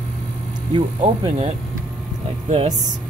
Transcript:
You open it like this.